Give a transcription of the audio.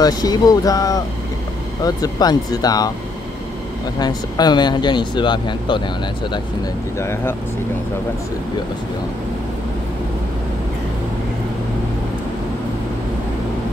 西部超儿子半指导，232面9048篇，逗点蓝色大新人记者号11点52分，4月26号。